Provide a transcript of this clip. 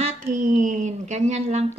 Natin. Ganyan lang.